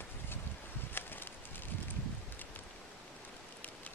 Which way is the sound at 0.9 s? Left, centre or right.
Left.